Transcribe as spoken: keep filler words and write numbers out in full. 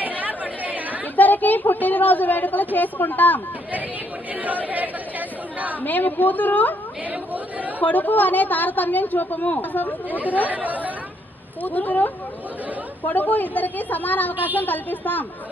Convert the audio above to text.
ఇద్దరికి పుట్టినరోజు వేడుకలు చేసుకుంటాం. మేము కూతురు కొడుకు అనే తారతమ్యం చూపము. కూతురు కూతురు కొడుకు ఇద్దరికి సమాన అవకాశం కల్పిస్తాం.